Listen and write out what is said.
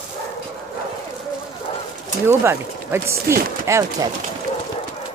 Ljubavi, hoćeš ti? Evo tebi.